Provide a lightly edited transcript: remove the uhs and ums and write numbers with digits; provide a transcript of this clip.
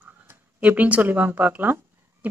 எப்படின்னு சொல்லி வாங்க பார்க்கலாம்.